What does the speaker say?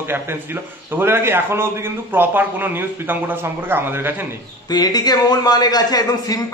Captaincy ছিল। তো বলে রাখি, এখনো অবধি কিন্তু প্রপার কোনো নিউজ প্রীতম কোটাল সম্পর্কে আমাদের কাছে নেই। তো এটিকে মোহনবাগানের কাছে একদম সিম্পল।